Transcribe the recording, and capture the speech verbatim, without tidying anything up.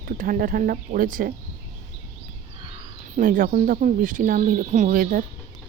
একটু ঠান্ডা ঠান্ডা পড়েছে, মানে যখন তখন বৃষ্টি নামবে এরকম ওয়েদার।